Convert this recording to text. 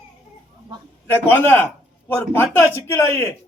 டேய் குழந்தை, ஒரு பட்டா சிக்கலாயி.